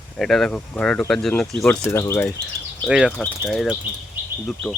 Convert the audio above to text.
এটা দেখো ঘরে ঢোকার জন্য কি করছে দেখো গাইস। ওই দেখো একটা, এই দেখো দুটো।